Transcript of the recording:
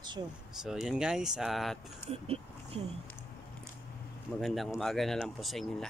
So yan guys, at magandang umaga na lang po sa inyo lahat.